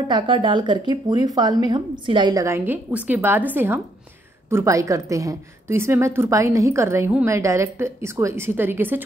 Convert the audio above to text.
टाका डाल करके पूरे फाल में हम सिलाई लगाएंगे, उसके बाद से हम तुरपाई करते हैं। तो इसमें मैं तुरपाई नहीं कर रही हूँ, मैं डायरेक्ट इसको इसी तरीके से।